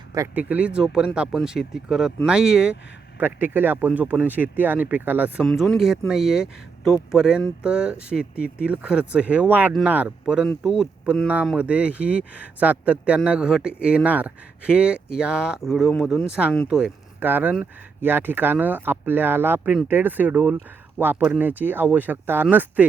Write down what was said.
Practically जोपर्यंत आपण शेती करत नाही आहे, प्रॅक्टिकली आपण जोपर्यंत शेती आणि पिकाला समजून घेत नाही आहे, तोपर्यंत शेतीतील खर्च हे वाढणार, परंतु उत्पन्नामध्ये ही सातत्यानं घट येणार, हे या व्हिडिओमधून सांगतो आहे. कारण या ठिकाणं आपल्याला प्रिंटेड शेड्यूल वापरण्याची आवश्यकता नसते.